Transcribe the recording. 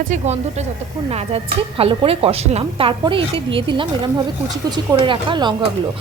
গন্ধটা যতক্ষণ না যাচ্ছে ভালো করে কষালাম। তারপরে এতে দিয়ে দিলাম এরমভাবে কুচি কুচি করে রাখা লঙ্কাগুলো।